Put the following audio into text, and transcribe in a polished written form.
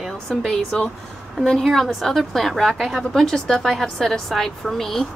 Some basil. And then here on this other plant rack, I have a bunch of stuff I have set aside for me.